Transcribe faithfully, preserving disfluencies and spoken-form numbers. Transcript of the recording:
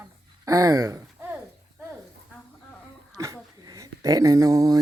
เออ เออ เออ เอาเอาเอาขาบ่ถึง แตะน้อยๆ